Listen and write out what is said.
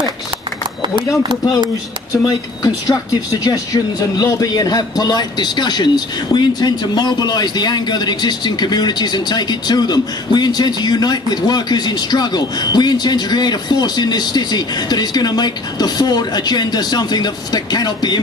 We don't propose to make constructive suggestions and lobby and have polite discussions. We intend to mobilise the anger that exists in communities and take it to them. We intend to unite with workers in struggle. We intend to create a force in this city that is going to make the Ford agenda something that cannot be